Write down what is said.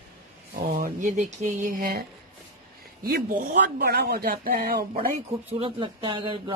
और ये देखिए, ये है, ये बहुत बड़ा हो जाता है और बड़ा ही खूबसूरत लगता है अगर।